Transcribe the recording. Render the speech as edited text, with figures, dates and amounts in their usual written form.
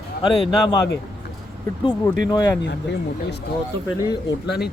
અરે ના માગે એટલું પ્રોટીન હોય આની અંદર. આટલી મોટી સ્ટ્રો તો પેલી ઓટલાની.